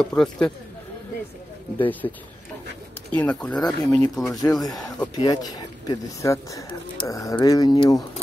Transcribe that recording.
Просто 10. 10. І на кольорабі мені положили опять 50 гривнів.